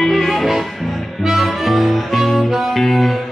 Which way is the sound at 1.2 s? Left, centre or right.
Centre.